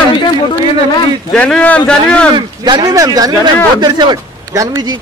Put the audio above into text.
Janhvi ma'am, Janhvi ma'am, Janhvi ma'am, Janhvi ma'am, बहुत देर से। जानवी जी।